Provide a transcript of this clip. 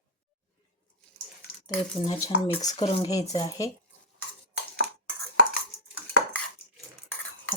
ते पुन्हा छान मिक्स करून घ्यायचं आहे.